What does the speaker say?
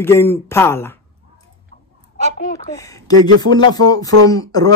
Phala. Ke founela from.